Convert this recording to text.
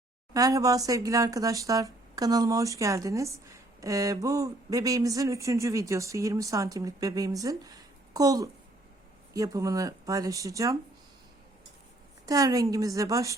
Merhaba sevgili arkadaşlar, kanalıma hoş geldiniz. Bu bebeğimizin 3. videosu, 20 santimlik bebeğimizin kol yapımını paylaşacağım. Ten rengimizle başlıyoruz.